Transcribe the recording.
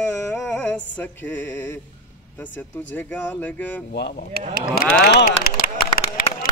सखे तसे तुझे गाल ग. वा वा.